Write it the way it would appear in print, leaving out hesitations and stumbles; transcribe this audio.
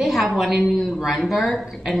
They have one in Randburg and